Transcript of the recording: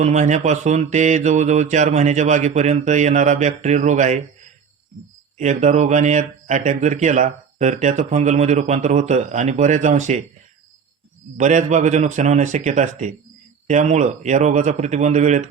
2 महिन्यापासून ते जवळजवळ 4 महिन्याच्या बागेपर्यंत येणारा बॅक्टेरियल रोग आहे. एकदा रोगाने अटॅक जर केला तर त्याचं फंगलमध्ये रूपांतर होतं आणि बऱ्याच अंशे बऱ्याच बागेचं नुकसान होण्याची शक्यता असते. त्यामुळं या रोगाचा प्रतिबंध वेळेत.